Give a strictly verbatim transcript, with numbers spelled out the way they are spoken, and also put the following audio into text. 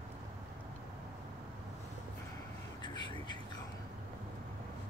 What you say, Chico?